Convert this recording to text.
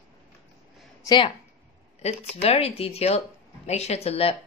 So yeah, it's very detailed. Make sure to let